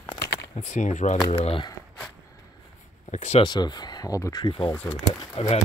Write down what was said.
That seems rather excessive, all the treefalls I've had.